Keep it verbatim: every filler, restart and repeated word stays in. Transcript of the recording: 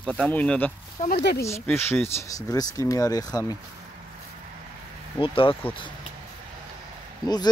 Потому и надо спешить с грецкими орехами. Вот так вот. Ну, здесь.